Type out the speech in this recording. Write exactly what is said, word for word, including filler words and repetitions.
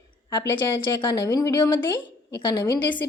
आपल्या चॅनलच्या एका नवीन व्हिडिओमध्ये, एका नवीन रेसिपी.